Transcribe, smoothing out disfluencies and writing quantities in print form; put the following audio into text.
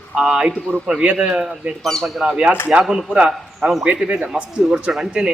ಆ ಐತು ಪೂರ ವೇದ ಪನ್ಪಂಚನ ಯಾಗನು ಪೂರ ನಮಗೆ ಬೇತೆ ಬೇತೆ ಮಸ್ತ್ ವರ್ಷ ಅಂಚನೆ.